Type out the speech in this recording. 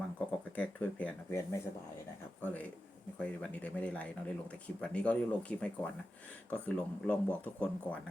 มั่งก็แก๊กช่วยแฟนนะแฟนไม่สบายนะครับ ก็เลยไม่ค่อยวันนี้เลยไม่ได้ไลฟ์เนาะได้ลงแต่คลิปวันนี้ก็ได้ลงคลิปให้ก่อนนะก็คือลงบอกทุกคนก่อนนะ